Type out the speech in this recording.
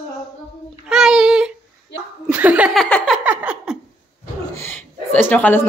Hi! Ist echt noch alles.